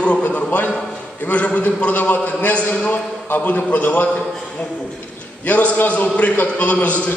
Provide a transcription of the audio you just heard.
Європи нормально, і ми вже будемо продавати не зерно, а будемо продавати муку. Я розказував приклад, коли ми зустрічалися.